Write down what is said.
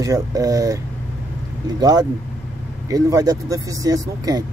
Ligado, ele não vai dar tanta eficiência no quente.